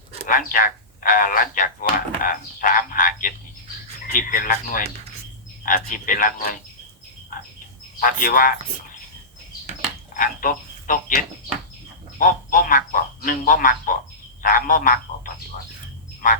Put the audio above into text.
หลังจากว่า 3 5 7นี่ ที่เป็นหลักหน่วย ที่เป็นหลักหน่วย ปฏิว่า อันตก 7บ่มักบ่ 1บ่มักบ่ 3บ่มักบ่ ปฏิว่ามัก